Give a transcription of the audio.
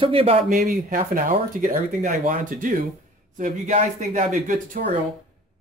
Took me about maybe half an hour to get everything that I wanted to do. So if you guys think that'd be a good tutorial,